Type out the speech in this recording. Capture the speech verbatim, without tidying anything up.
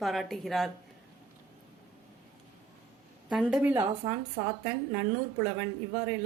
பாராட்டுகிறார். தண்டமிழ் ஆசான், சாத்தன், நன்னூற் புலவன் இவ்வாறெல்லாம்.